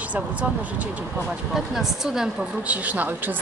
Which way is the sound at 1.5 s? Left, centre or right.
Centre.